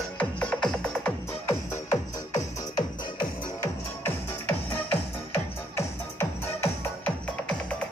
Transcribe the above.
(no speech)